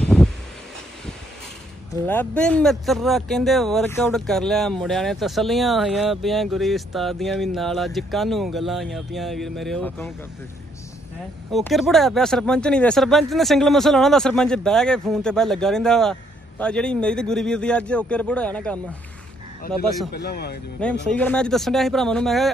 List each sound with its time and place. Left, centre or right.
0.0 s a sound: centre
2.0 s speech: centre
11.5 s speech: centre
20.1 s speech: left
21.1 s speech: centre